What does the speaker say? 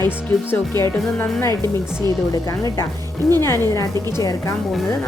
Ice ക്യൂബ്സും ഒക്കെ ആയിട്ടൊന്ന് നന്നായിട്ട് മിക്സ് ചെയ്ത് കൊടുക്കാം കേട്ടോ. ഇനി ഞാൻ ഇതിനകത്തേക്ക് ചേർക്കാൻ പോകുന്നത്